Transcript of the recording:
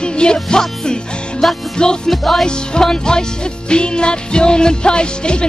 Ihr Fotzen, was ist los mit euch? Von euch ist die Nation enttäuscht. Ich bin